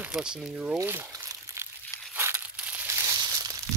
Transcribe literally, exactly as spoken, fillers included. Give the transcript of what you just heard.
Less than a year old.